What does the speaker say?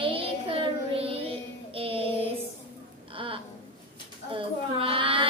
Bakery is across.